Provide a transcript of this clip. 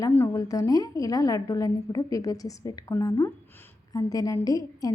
నువ్వులతోనే ఇలా లడ్డూలన్నీ కూడా ప్రిపేర్ చేసి పెట్టుకున్నాను. అంతేనండి.